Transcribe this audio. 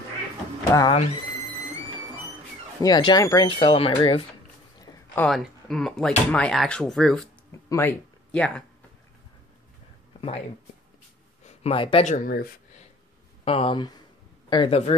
Yeah, a giant branch fell on my roof. On, like, my actual roof. My bedroom roof. Or the roof.